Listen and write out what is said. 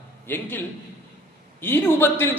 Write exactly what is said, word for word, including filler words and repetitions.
എങ്കിൽ ഈ രൂപത്തിൽ.